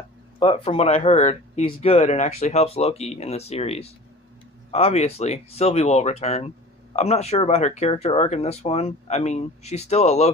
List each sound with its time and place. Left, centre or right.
0.4 s speech: left